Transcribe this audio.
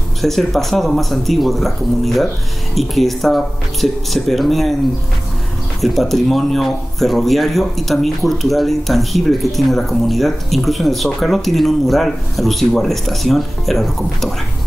O sea, es el pasado más antiguo de la comunidad y que se permea en el patrimonio ferroviario y también cultural e intangible que tiene la comunidad. Incluso en el Zócalo tienen un mural alusivo a la estación y a la locomotora.